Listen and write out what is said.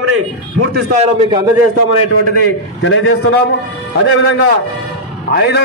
పూర్తి స్థాయిలో మీకు అందజేస్తామనేటువంటిది తెలియజేస్తున్నాము. అదేవిధంగా 5వ